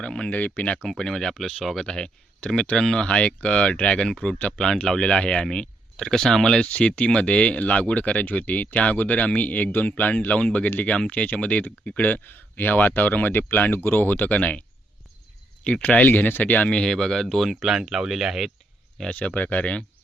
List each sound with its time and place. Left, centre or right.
0.0 s speech: centre
0.3 s speech: left
0.9 s speech: centre
6.7 s speech: left
12.1 s speech: left
15.6 s speech: left
16.6 s speech: centre
17.5 s speech: centre
19.1 s speech: left